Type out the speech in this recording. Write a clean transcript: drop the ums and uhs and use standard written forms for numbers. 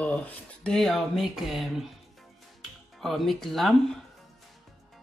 Today I'll make lamb.